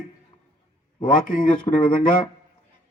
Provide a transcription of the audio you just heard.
Walking చేసుకునే విధంగా.